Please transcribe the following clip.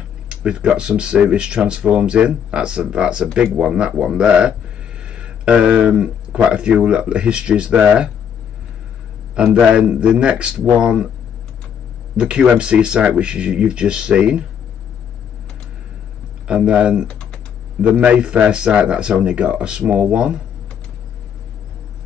We've got some serious transforms in. That's a big one, that one there. Quite a few little histories there. And then the next one, the QMC site, which you've just seen. And then the Mayfair site, that's only got a small one.